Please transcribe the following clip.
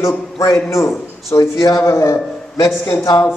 Look brand new. So if you have a Mexican tile.